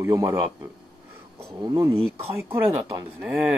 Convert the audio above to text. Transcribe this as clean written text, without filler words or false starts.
40アップ。この2回くらいだったんですね。